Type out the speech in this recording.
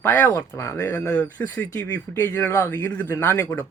பய ஒருத்தன், அது அந்த சிசிடிவி ஃபுட்டேஜ்லாம் அது இருக்குது, நானே கூட.